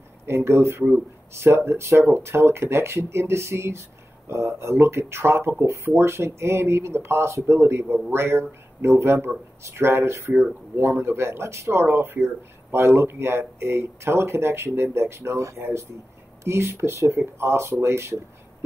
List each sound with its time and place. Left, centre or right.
0.3 s speech: right